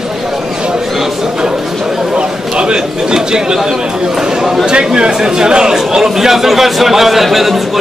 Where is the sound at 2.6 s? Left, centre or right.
Right.